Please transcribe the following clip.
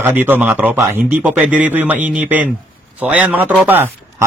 Dito mga tropa, hindi po pwede rito yung mainipin. So ayan mga tropa.